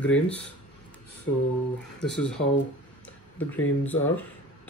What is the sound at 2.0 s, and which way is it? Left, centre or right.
Speech, centre.